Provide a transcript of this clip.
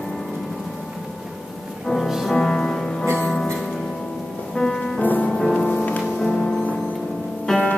(no speech)